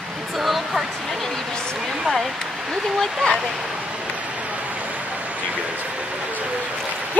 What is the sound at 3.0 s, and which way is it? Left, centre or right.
Speech, centre.